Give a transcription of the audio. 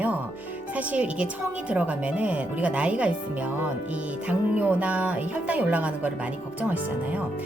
사실 이게 청이 들어가면은 우리가 나이가 있으면 이 당뇨나 이 혈당이 올라가는 거를 많이 걱정하시잖아요.